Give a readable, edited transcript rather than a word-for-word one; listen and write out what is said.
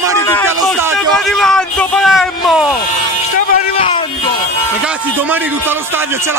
Domani tutti allo stadio! Stiamo arrivando, Palermo! Stiamo arrivando! Ragazzi, domani tutto allo stadio, c'è la